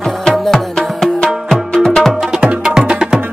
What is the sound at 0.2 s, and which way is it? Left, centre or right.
Music, centre.